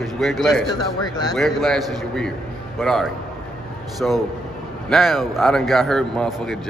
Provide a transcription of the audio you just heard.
You wear glasses. Just because I wear glasses. You wear glasses, you're weird. But all right. So now I done got her motherfucking.